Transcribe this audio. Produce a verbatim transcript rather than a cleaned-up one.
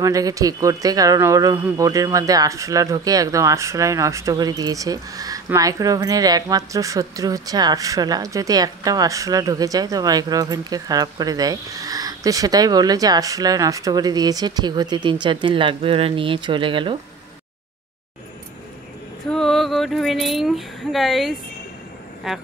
ওভেনটাকে ঠিক করতে, কারণ ওর বোর্ডের মধ্যে আরশোলা ঢুকে একদম আরশোলাই নষ্ট করে দিয়েছে। মাইক্রোওভেনের একমাত্র শত্রু হচ্ছে আরশোলা। যদি একটাও আরশোলা ঢুকে যায় তো মাইক্রোওভেনকে খারাপ করে দেয়। তো সেটাই বললো যে আরশোলায় নষ্ট করে দিয়েছে, ঠিক হতে তিন চার দিন লাগবে। ওরা নিয়ে চলে গেল। তো good evening guys.